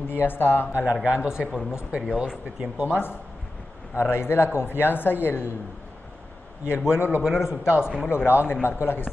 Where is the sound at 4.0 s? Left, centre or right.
Left.